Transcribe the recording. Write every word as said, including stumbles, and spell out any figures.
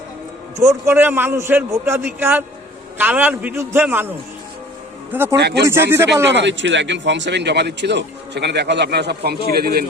জোর করে মানুষের ভোটাধিকার কারার বিরুদ্ধে মানুষ। দাদা, কোনো পরিচয় দিতে পারলো না। দিচ্ছিল, একজন ফর্ম সেভেন জমা দিচ্ছিল, সেখানে দেখা হলো আপনারা সব ফর্ম ছিঁড়ে দিলেন।